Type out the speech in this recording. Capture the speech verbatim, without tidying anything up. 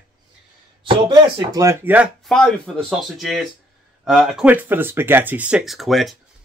So basically, yeah, five for the sausages, uh, a quid for the spaghetti, six quid.